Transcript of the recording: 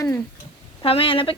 น พาแม่นะไป